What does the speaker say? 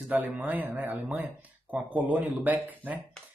Da Alemanha, né? Alemanha, com a Colônia Lübeck, né?